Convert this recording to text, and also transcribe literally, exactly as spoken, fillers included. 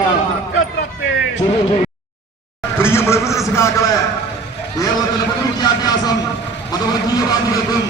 നക്ഷത്രത്തെ. പ്രിയമുള്ള സഖാക്കളെ, കേരളത്തിലെ പൊതുവിദ്യാഭ്യാസം മതവർഗീയവാദികൾക്കും.